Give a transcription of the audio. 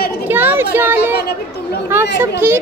क्या हाल चाल है? आप सब ठीक?